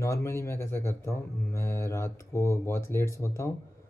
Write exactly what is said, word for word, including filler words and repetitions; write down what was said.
Normally मैं कैसा करता हूँ, मैं रात को बहुत लेट सोता हूँ।